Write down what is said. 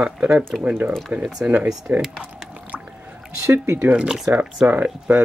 But I have the window open. It's a nice day. I should be doing this outside, but